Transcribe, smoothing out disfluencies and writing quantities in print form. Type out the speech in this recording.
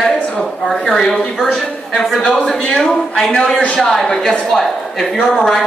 Of our karaoke version. And for those of you, I know you're shy, but guess what? If you're a Miraculous